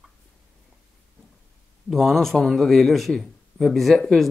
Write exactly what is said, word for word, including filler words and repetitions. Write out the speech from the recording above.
Duanın sonunda deyilir ki, və bizə öz